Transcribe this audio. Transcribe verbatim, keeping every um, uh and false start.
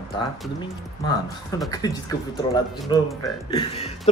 Tá? Tudo bem. Mano, eu não acredito que eu fui trollado de novo, velho.